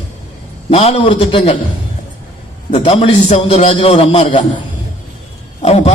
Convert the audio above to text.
நாலு ஒரு திட்டங்கள். இந்த தமிழிசை சவுந்தரராஜன் ஒரு அம்மா இருக்காங்க. அவங்க.